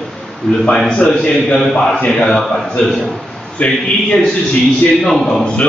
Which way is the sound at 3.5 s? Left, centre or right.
Centre.